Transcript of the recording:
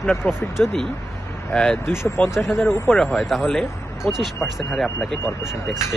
আপনার প্রফিট যদি 250,000-এর উপরে হয়, তাহলে 25% হারে আপনাকে corporation tax pay.